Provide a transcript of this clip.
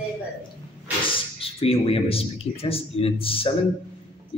Yes, we have a speaking test, Unit 7.